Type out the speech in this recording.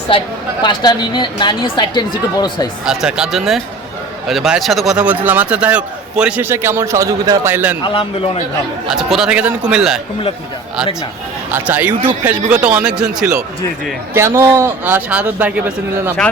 পাঁচটা নিয়ে না নিয়ে চারটে নিচ্ছি, একটু বড় সাইজ। আচ্ছা, কার জন্যে? ওই যে ভাইয়ের সাথে কথা বলছিলাম। আচ্ছা যাই হোক, পরিশেষে কেমন সহযোগিতা পাইলেন? আলহামদুলিল্লাহ অনেক ভালো। আচ্ছা, কোথা থেকে জানেন? কুমিল্লা। কুমিল্লা থেকে। আচ্ছা আচ্ছা, ইউটিউব ফেসবুকে তো অনেকজন ছিল। জি জি। কেন শাহাদত ভাইকে বেছে নিলেন আপনি?